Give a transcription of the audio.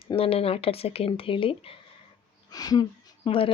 ನನ್ನನ್ನು ಆಟಾಡ್ಸೋಕ್ಕೆ ಅಂತ ಹೇಳಿ.